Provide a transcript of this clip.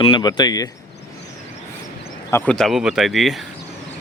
તમને બતાવીએ, આખું ધાબું બતાવી દઈએ.